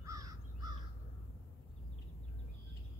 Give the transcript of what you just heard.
(no speech)